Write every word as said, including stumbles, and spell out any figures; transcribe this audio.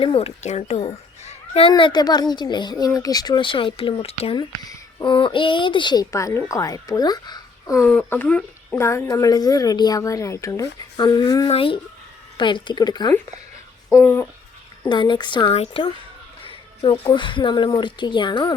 മുറിക്കാം കേട്ടോ. ഞാൻ നേരത്തെ പറഞ്ഞിട്ടില്ലേ, നിങ്ങൾക്ക് ഇഷ്ടമുള്ള ഷേപ്പിൽ മുറിക്കാം. ഓ, ഏത് ഷേപ്പായാലും കുഴപ്പമില്ല. ഓ, അപ്പം ഇതാ നമ്മളിത് റെഡിയാവാനായിട്ടുണ്ട്. നന്നായി പരത്തി കൊടുക്കാം. ഓ, ഇതാ നെക്സ്റ്റ് ആയിട്ട് നോക്കൂ, നമ്മൾ മുറിക്കുകയാണ്.